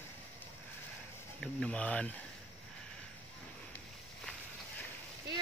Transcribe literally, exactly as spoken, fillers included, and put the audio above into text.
Dog naman.